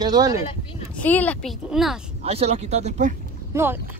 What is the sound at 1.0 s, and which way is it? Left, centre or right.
Speech, centre.